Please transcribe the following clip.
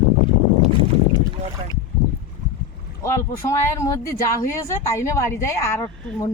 অল্প সময়ের মধ্যে যা হয়েছে তাই না বাড়ি যাই, আর একটু।